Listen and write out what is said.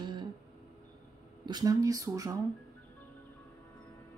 Już nam nie służą.